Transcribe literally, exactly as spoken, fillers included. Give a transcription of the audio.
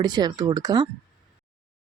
ചേർത്ത് കൊടുക്കാം.